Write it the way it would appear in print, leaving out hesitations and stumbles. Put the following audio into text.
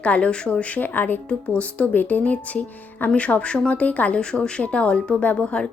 কালো সর্ষে আর একটু পোস্ত বেটে নিচ্ছি। আমি সবসময়তেই কালো সর্ষেটা অল্প ব্যবহার।